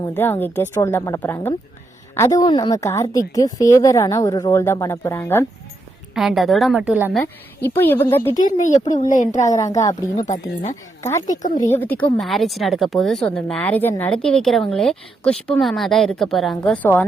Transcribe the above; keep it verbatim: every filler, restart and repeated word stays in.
வந்து அவங்க guest role தான் பண்ண போகிறாங்க. அதுவும் நம்ம கார்த்திக்கு ஃபேவரான ஒரு ரோல் தான் பண்ண போகிறாங்க. அண்ட் அதோட மட்டும் இல்லாமல் இப்போ இவங்க திடீர்னு எப்படி உள்ளே என்ட்ராகிறாங்க அப்படின்னு பார்த்தீங்கன்னா, கார்த்திக்கும் ரேவதிக்கும் மேரேஜ் நடக்க போகுது. ஸோ அந்த மேரேஜை நடத்தி வைக்கிறவங்களே குஷ்பு மாமா தான் இருக்க போகிறாங்க. ஸோ.